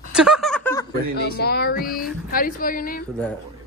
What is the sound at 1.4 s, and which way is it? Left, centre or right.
A woman's voice, left.